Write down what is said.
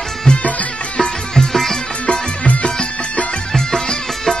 (no speech)